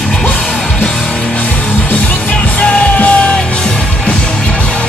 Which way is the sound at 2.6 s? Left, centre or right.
Left.